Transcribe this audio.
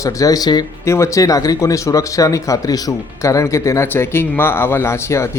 સર્જાય છે તે વચ્ચે નાગરિકોની સુરક્ષાની ખાતરી શું? કારણ કે તેના ચેકિંગમાં આવા લાંચિયા.